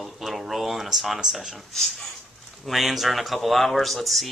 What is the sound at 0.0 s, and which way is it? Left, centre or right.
Speech, centre.